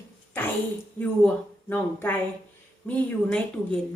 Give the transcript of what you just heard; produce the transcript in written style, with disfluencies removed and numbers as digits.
ไก่อยู่น่องไก่มีอยู่ในตู้เย็น